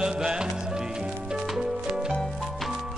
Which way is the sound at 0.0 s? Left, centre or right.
Centre.